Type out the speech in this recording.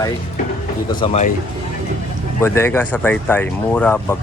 Dito sa may bodega sa Taytay, mura,